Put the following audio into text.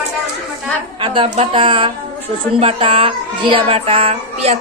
আদা বাটা, রসুন বাটা, জিরা বাটা, পেঁয়াজ।